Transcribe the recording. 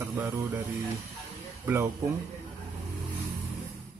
Terbaru dari Blaupunkt.